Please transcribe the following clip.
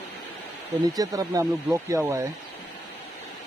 तो नीचे तरफ में हम लोग ब्लॉक किया हुआ है।